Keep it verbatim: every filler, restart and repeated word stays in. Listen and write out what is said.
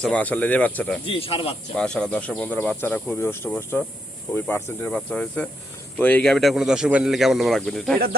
মাশাআল্লাহ, যে বাচ্চাটা। জি, ষাঁড় বাচ্চা। মাশাআল্লাহ, দর্শক বন্ধুরা, বাচ্চারা খুবই হষ্টপুষ্ট, খুবই পার্সেন্টের বাচ্চা হয়েছে। তো এই গাভিটা কোনো দর্শক ভাই নিলে কেমন দাম রাখবেন এটা? এটার?